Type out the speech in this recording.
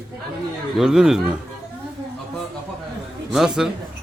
Gördünüz mü? Nasıl?